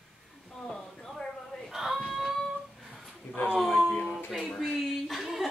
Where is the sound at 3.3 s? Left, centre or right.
Left.